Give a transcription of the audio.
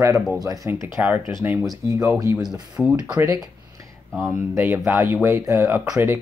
Incredibles. I think the character's name was Ego. He was the food critic. They evaluate a critic.